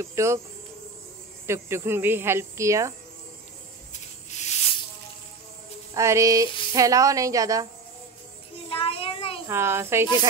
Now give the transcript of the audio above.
टुक टुक टुक टुक ने भी हेल्प किया। अरे फैलाओ नहीं ज़्यादा। हाँ सही से।